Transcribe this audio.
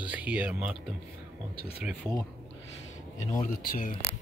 Here, mark them 1, 2, 3, 4 in order to